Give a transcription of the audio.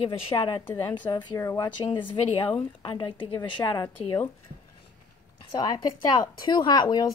Give a shout out to them, so if you're watching this video, I'd like to give a shout out to you. So I picked out two Hot Wheels.